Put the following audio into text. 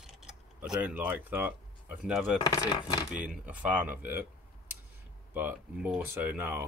I don't like that. I've never particularly been a fan of it, but more so now.